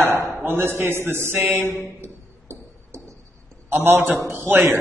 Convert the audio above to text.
Well, in this case, the same amount of players.